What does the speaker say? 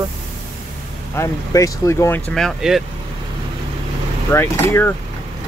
I'm basically going to mount it right here.